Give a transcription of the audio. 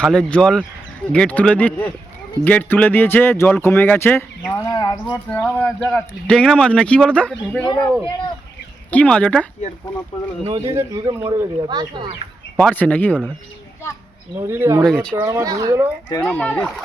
খালের জল গেট তুলে দিয়েছে, জল কমে গেছে। টেংরা মাছ না কি বলো তো? কি মাছ ওটা? নদীতে ঢুকে মরে গেছে। পারছে না কি হলো? নদীতে মরে গেছে। ঢুকে গেল।